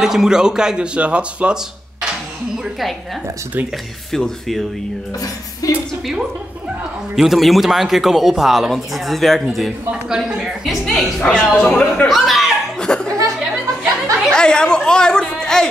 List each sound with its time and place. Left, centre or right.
0.0 s speech: centre
4.1 s speech: centre
5.6 s a woman's voice: left
7.2 s a man's voice: centre; by 12.1 s left
12.1 s speech: centre
12.7 s laughter: centre
14.3 s a sound: centre